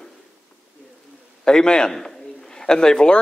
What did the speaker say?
Amen. And they've learned.